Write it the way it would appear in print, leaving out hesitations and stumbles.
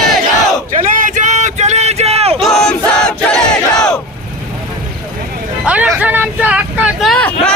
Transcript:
चले जाओ, चले जाओ, तुम सब चले जाओ. आरक्षण आमच्या हक्काचं.